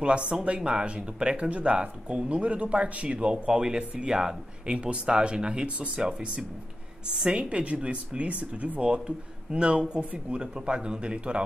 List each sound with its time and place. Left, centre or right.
0.0 s speech: right
3.2 s speech: centre
4.7 s speech: right
7.2 s speech: centre
7.5 s speech: right